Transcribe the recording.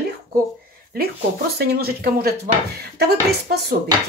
Легко, легко. Просто немножечко, может, вам... Да вы приспособитесь.